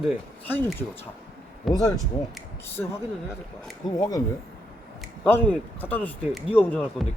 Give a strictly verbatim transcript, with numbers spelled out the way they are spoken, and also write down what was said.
근데 사진 좀 찍어, 차. 뭔 사진 찍어? 기스 확인을 해야 될 거야. 그거 확인 왜? 나중에 갖다 줬을 때 네가 운전할 건데.